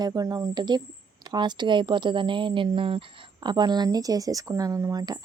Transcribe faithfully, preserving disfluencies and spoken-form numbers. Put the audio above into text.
లేకుండా ఉంటుంది, ఫాస్ట్గా అయిపోతుందనే నిన్న ఆ పనులన్నీ చేసేసుకున్నాను అనమాట.